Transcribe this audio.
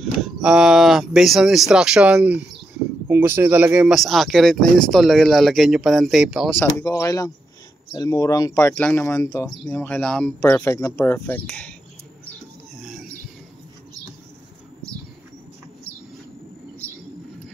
Based on instruction, kung gusto niyo talaga yung mas accurate na install, lalagyan nyo pa ng tape. Ako sabi ko okay lang. Dahil murang part lang naman to. Hindi naman kailangan perfect na perfect. Yan.